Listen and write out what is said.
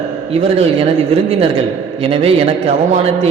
இவர்கள் எனது விருந்தினர்கள், எனவே எனக்கு அவமானத்தை